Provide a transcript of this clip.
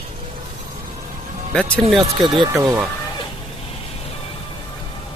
বেচছেন নি আজকে দুই একটা মামা?